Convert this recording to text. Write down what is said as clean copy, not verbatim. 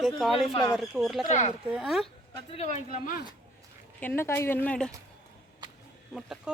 Cauliflower இருக்குது, உருளைக்கிழங்கு இருக்குது. ஆ. கத்திரிக்காய் வாங்கிக்கலாமா? என்ன காய் வேணுமா எடு. முட்டைக்கோ.